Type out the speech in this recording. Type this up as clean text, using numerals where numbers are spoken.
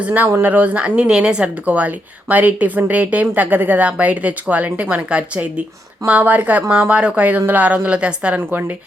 ఉన్న రోజున అన్నీ నేనే సర్దుకోవాలి. మరి టిఫిన్ రేట్ ఏం తగ్గదు కదా, బయట తెచ్చుకోవాలంటే మనకు ఖర్చు అయిద్ది. మా వారు ఒక 500 600 తెస్తారనుకోండి.